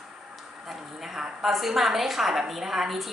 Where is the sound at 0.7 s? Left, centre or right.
Centre.